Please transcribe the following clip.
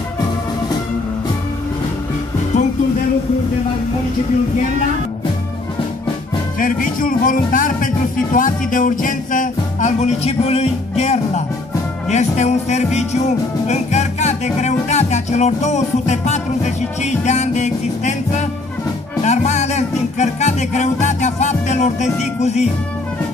Punctul de lucru de la municipiul Gherla, Serviciul Voluntar pentru Situații de Urgență al municipiului Gherla. Este un serviciu încărcat de greutatea celor 245 de ani de existență, dar mai ales încărcat de greutatea faptelor de zi cu zi.